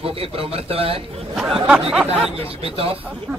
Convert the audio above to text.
Zvuk i pro mrtvé, tak digitální hřbitov.